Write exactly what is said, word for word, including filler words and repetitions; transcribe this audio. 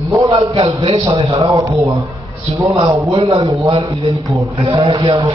No la alcaldesa de Jarabacoa, sino la abuela de Omar y de Nicole, que están aquí.